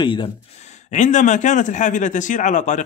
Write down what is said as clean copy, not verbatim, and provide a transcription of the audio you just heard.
جيدا. عندما كانت الحافلة تسير على طريق.